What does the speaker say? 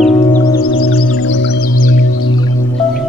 (no speech)